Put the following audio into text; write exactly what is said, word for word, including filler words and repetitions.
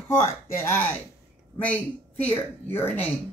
Heart that I may fear your name.